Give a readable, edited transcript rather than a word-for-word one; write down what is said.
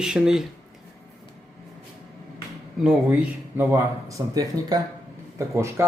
Нова сантехніка, також.